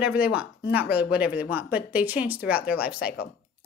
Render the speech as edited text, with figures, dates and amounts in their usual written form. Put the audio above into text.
Whatever they want. Not really whatever they want, but they change throughout their life cycle.